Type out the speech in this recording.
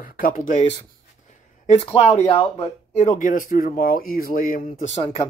A couple days. It's cloudy out, but it'll get us through tomorrow easily, and the sun comes.